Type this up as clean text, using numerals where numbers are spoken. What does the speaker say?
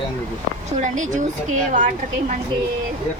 చూడండి, జ్యూస్కి వాటర్కి మనకి.